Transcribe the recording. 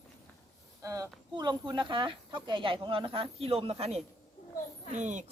ผู้ลงทุนนะคะเท่าแก่ใหญ่ของเรานะคะพี่ลมนะคะนี่ นี่